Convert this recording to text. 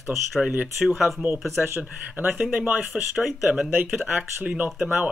Australia to have more possession, and I think they might frustrate them and they could actually knock them out.